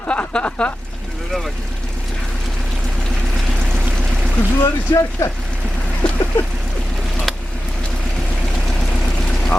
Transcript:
Nelere bak. Kuzular içerken.